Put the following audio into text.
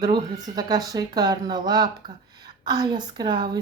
Друге, це така шикарна лапка, а яскравий.